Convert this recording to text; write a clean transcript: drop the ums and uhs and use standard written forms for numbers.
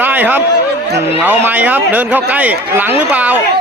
ได้ครับเอาใหม่ครับ เดินเข้าใกล้หลังหรือเปล่า